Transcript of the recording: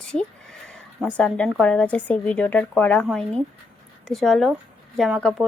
আমার স্নান টান করা গেছে, সেই ভিডিওটা আর করা হয়নি। তো চলো জামা কাপড়।